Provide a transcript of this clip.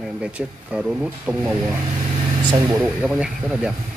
Em về chiếc Cronus tông màu xanh bộ đội các bác nhé, rất là đẹp.